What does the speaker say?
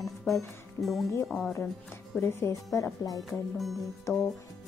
पर लूँगी और पूरे फेस पर अप्लाई कर लूँगी। तो।